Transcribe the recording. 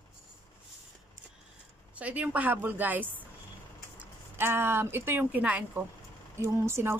So, ito yung pahabol, guys. Ito yung kinain ko. Yung sinaw.